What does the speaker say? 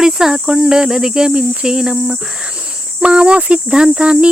Odisha కొండలధిగమించేనమ్మ. Mao సిద్ధాంతాన్ని.